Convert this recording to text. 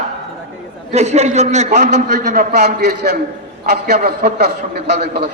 দেশের জন্য, গণতন্ত্রের জন্য প্রাণ দিয়েছেন, আজকে আমরা শ্রদ্ধার সঙ্গে তাদের কথা।